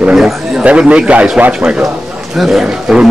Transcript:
You know what I mean? That would make guys watch my girl. Yeah. It would.